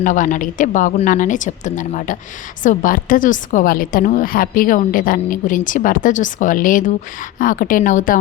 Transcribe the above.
అని అడిగితే బాగున్నాననే చెప్తుందనమాట. సో భర్త చూసుకోవాలి, తను హ్యాపీగా ఉండేదాన్ని గురించి భర్త చూసుకోవాలి. లేదు ఒకటే నవ్వుతూ.